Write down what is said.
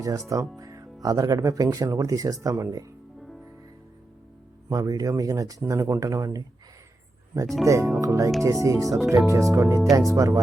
చేస్తాం. ఆధార్ కార్డు మీద పెన్షన్లు కూడా తీసేస్తామండి. మా వీడియో మీకు నచ్చింది అనుకుంటున్నామండి. నచ్చితే ఒక లైక్ చేసి సబ్స్క్రైబ్ చేసుకోండి. Thanks for watching.